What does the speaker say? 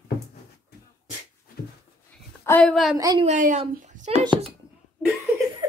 Oh, anyway, so let's just.